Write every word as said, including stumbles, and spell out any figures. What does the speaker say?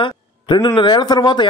రెండున్నరేళ్ల తర్వాత.